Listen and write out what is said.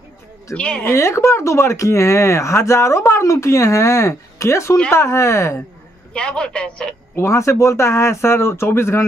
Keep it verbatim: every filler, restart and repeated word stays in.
एक बार दो बार किए हैं, हजारों बार नु किए हैं, के सुनता है? क्या बोलता है सर? वहाँ से बोलता है सर चौबीस घंटे।